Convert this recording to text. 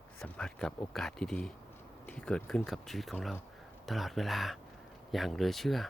สัมผัสกับโอกาสดีๆ ที่เกิดขึ้นกับชีวิตของเราตลอดเวลาอย่างเหลือเชื่อ